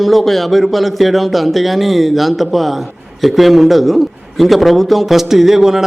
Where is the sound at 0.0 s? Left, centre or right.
Centre.